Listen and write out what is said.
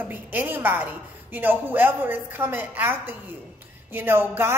Be anybody, you know, whoever is coming after you. You know, God.